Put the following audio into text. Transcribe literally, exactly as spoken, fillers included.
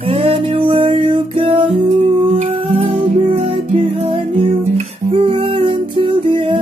Anywhere you go, I'll be right behind you, right until the end.